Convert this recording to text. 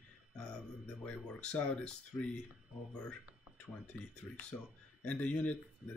The way it works out is 3 over 23. So, and the unit, there